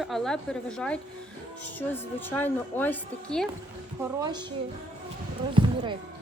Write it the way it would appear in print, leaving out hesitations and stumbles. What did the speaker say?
Але переважають, що, звичайно, ось такі хороші розміри.